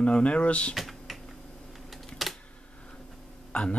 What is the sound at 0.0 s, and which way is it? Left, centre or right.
Speech, left.